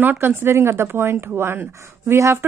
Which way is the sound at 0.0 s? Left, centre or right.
Right.